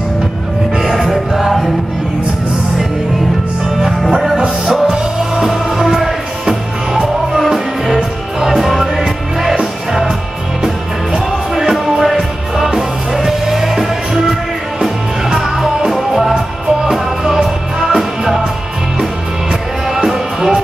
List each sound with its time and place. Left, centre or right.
1.1 s music: centre
4.3 s music: centre
11.7 s music: centre
20.3 s music: centre